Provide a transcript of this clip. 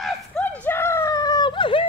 Good job!